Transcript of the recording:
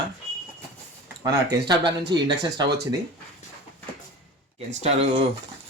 మన కెన్స్టార్ బ్రాండ్ నుంచి induction stove వచ్చింది. కెన్స్టార్.